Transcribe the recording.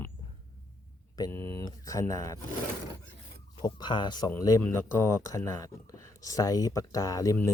เป็นขนาด พกพา2เล่มแล้วก็ขนาดไซส์ปากกาเล่มหนึ่ง